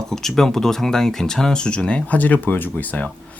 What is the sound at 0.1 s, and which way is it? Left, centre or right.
Speech, centre.